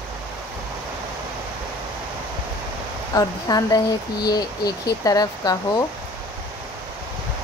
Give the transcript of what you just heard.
और ध्यान रहे कि ये एक ही तरफ का हो।